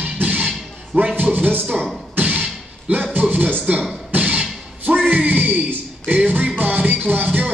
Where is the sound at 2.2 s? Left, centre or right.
Right.